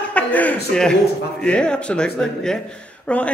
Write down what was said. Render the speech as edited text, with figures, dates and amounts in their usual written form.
Yeah, absolutely. Yeah. Right.